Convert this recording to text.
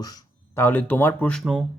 তাহলে তোমার প্রশ্ন।